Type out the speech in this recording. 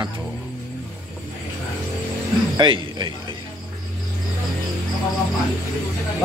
Tuh. Hey, hey, hey.